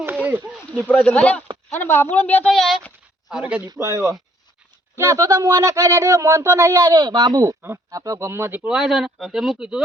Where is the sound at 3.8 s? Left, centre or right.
Right.